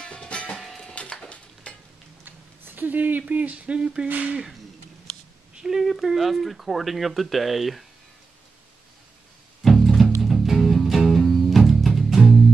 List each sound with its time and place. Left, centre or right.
0.0 s music: left
1.3 s stir: left
2.2 s speech: right
4.1 s speech: right
5.6 s speech: centre
9.6 s music: centre
11.5 s music: centre